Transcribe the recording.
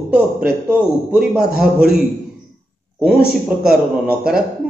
ଭୂତ ପ୍ରେତ ଉପରି ବାଧା ଭଳି କୌଣସି ପ୍ରକାରର ନକାରାତ୍ମକ।